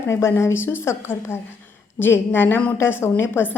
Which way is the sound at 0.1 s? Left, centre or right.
Left.